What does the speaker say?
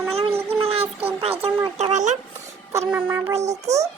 मला म्हणले की मला आईस्क्रीम पाहिजे मोठंवालं. तर मम्मा बोलली की.